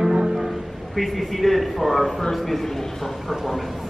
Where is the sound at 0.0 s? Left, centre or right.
Centre.